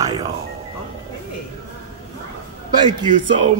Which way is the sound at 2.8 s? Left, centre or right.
Centre.